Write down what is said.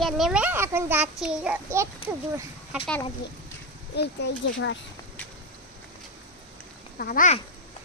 নেমে এখন যাচ্ছি, একটু দূর হাঁটা লাগবে। এই তো, এই যে ঘর। বাবা।